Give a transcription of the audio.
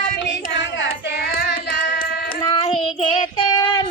मी सांगा त्याला. नाही घेते.